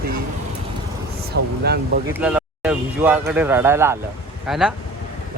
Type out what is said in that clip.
सौलान बघितलं, विजुआकडे रडायला आलं. काय ना.